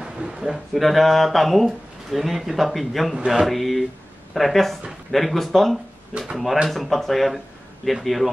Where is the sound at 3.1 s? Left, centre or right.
Centre.